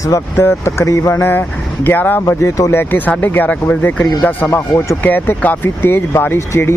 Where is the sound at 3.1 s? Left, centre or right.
Left.